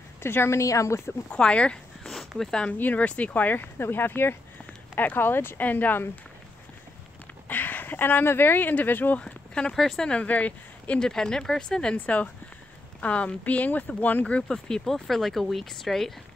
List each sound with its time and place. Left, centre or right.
0.2 s speech: left
0.6 s a woman's voice: left
1.3 s speech: centre
2.0 s a sound: centre
2.8 s speech: left
7.4 s speech: left
9.2 s speech: centre
10.0 s speech: left
11.0 s speech: centre
11.9 s speech: left
14.2 s speech: centre